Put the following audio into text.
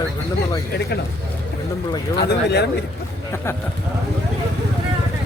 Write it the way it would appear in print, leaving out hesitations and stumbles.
എടുക്കണം. അതും എല്ലാവരും.